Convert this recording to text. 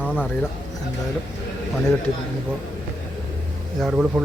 അറിയില്ല. എന്തായാലും പണി കിട്ടിയിട്ടുണ്ട്. ഇനിയിപ്പോൾ യാർഡുകൾ ഫുൾ.